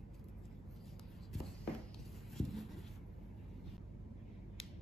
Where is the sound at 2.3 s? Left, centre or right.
Centre.